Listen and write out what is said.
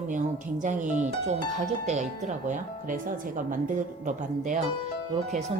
굉장히 좀 가격대가 있더라고요. 그래서 제가 만들어 봤는데요. 이렇게 손.